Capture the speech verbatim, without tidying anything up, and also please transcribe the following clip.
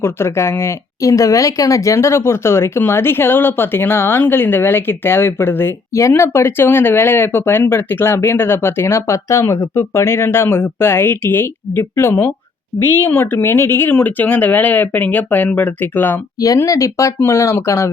குடுத்துருக்காங்க. இந்த வேலைக்கான ஜெண்டர பொறுத்தவரைக்கும் அதிக அளவுல பார்த்தீங்கன்னா, ஆண்கள் இந்த வேலைக்கு தேவைப்படுது. என்ன படிச்சவங்க இந்த வேலைவாய்ப்ப பயன்படுத்திக்கலாம் அப்படின்றத பார்த்தீங்கன்னா, பத்தாம் வகுப்பு, பன்னிரண்டாம் வகுப்பு, ITI, diploma, BE மற்றும் எனி டிகிரி முடிச்சவங்க இந்த வேலைவாய்ப்பை நீங்க பயன்படுத்திக்கலாம். என்ன டிபார்ட்மெண்ட்ல நமக்கான.